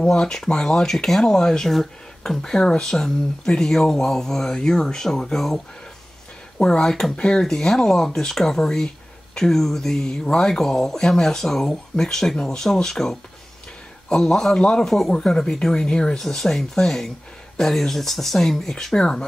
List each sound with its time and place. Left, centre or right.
0.0 s speech: centre
6.6 s speech: centre
7.4 s speech: centre
14.9 s speech: centre
15.1 s speech: centre